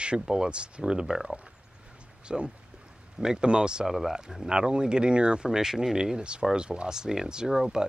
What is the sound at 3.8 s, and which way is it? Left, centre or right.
Speech, centre.